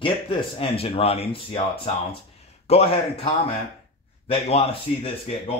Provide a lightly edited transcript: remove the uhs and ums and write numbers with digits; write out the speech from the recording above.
Get this engine running, see how it sounds. Go ahead and comment that you want to see this get going.